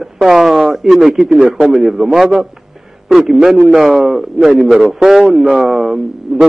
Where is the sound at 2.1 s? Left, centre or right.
Centre.